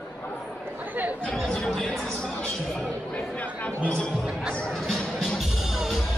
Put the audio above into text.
Couples, your dance is foxtrot. Music, please.